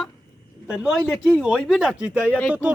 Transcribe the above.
তা লইলে কি হইবে নাকি? তাই এত তোর।